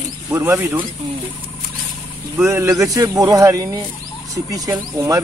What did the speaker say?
बोरमा बेदर, लोगोसे बर' हारिनि स्पेसियेल अमा।